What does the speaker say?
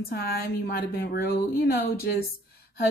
Time you might have been real, you know, just